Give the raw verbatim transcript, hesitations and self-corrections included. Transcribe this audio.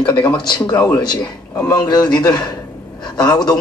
그러니까 내가 막 친근하고 그러지. 암만 그래도 니들 나하고 너무.